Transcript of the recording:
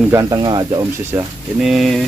Ganteng aja Om Sis ya. Ini.